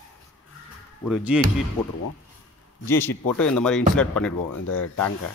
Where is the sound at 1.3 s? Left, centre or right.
Centre.